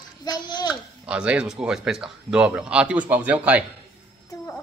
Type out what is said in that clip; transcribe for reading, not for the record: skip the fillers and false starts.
Za jest. A za jest boš kuhal iz peska. Dobro. A ti boš pa vzel kaj? Tu.